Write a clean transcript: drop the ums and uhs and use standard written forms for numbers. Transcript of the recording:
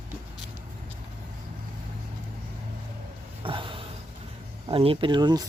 อันนี้เป็นรุ่น